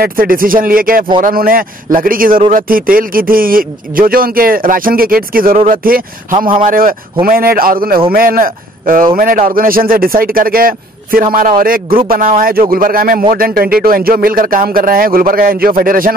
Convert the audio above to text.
से डिसीजन लिए कि फ़ौरन उन्हें लकड़ी की ज़रूरत थी, तेल की थी, ये जो जो उनके राशन के किट्स की ज़रूरत थी, हम हमारे human add organisation से डिसाइड करके फिर हमारा और एक ग्रुप बना हुआ है जो गुलबर्गा में more than 22 NGO मिलकर काम कर रहे हैं, गुलबर्गा NGO federation.